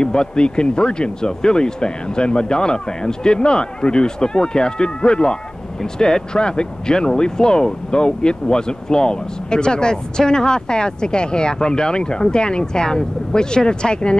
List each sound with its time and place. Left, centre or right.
0.0 s speech: left